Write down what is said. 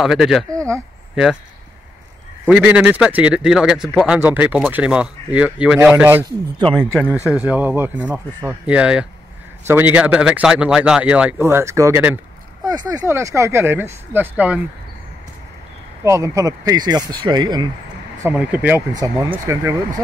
Of it, did you? Oh, no. Yeah. Well, you being an inspector, do you not get to put hands on people much anymore? You in the office? No, I mean, genuinely, seriously, I work in an office, so. Yeah, yeah. So when you get a bit of excitement like that, you're like, oh, let's go get him. No, it's not let's go get him, it's let's go and, rather than pull a PC off the street and someone who could be helping someone, let's go and deal with it myself.